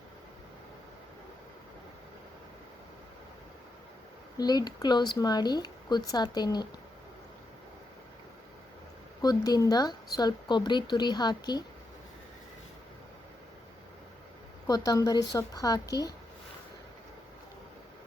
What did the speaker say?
Lid close ಮಾಡಿ ಕುದ್ಸಾತೇನಿ. ಕುದ್ದಿಂದ ಸ್ವಲ್ಪ ಕೊಬ್ಬರಿ ತುರಿ ಹಾಕಿ, ಕೊತ್ತಂಬರಿ ಸೊಪ್ಪು ಹಾಕಿ.